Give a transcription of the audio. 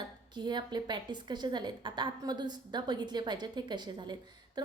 की हे आपले पॅटीस कसे झालेत. आता आतमधून सुद्धा बघितले पाहिजेत हे कसे झालेत. तर.